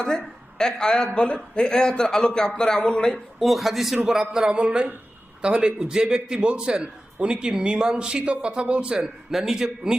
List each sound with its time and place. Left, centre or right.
0.6 s a man's voice: centre
3.4 s a man's voice: centre